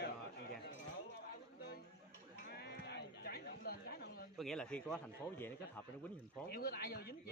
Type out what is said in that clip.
An Giang. Có nghĩa là khi có thành phố về nó kết hợp nó quýnh thành phố.